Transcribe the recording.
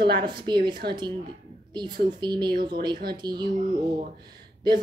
A lot of spirits hunting these two females, or they hunting you, or there's